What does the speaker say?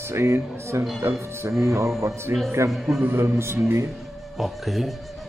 سنة 1994 كان كله للمسلمين. Okay.